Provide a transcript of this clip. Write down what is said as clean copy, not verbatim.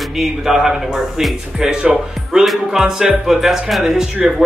Need without having to wear cleats, okay? So really cool concept, but that's kind of the history of where